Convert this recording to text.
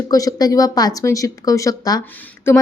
चिपकवू शकता किंवा 5 पण चिपकवू शकता. तुम्हाला.